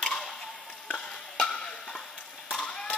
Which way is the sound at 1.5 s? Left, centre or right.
Centre.